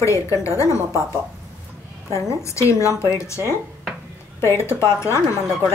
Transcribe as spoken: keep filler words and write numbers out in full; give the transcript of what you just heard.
எப்படி இருக்குன்றதை நம்ம பார்ப்போம். பாருங்கள், ஸ்டீம்லாம் போயிடுச்சு. இப்போ எடுத்து பார்க்கலாம். நம்ம அந்த குடல்.